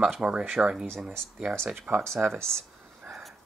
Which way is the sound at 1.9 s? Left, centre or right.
Right.